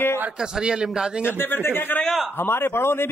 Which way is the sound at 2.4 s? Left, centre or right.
Left.